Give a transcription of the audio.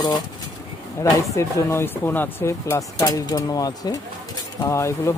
রাইসের জন্য স্পুন আছে, প্লাস কারির জন্য আছে। এগুলো।